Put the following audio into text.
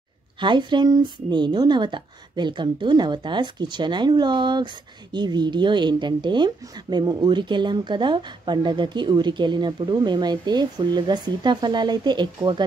Hi friends, నేను Navatha. Welcome to Navatha's kitchen and vlogs. ఈ video ఏంటంటే, మేము ఊరికి వెళ్ళాం కదా పండగకి. ఊరికి వెళ్ళినప్పుడు మేమైతే ఫుల్గా సీతాఫలాలు అయితే ఎక్కువగా